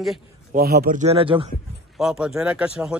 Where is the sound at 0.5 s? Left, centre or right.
Right.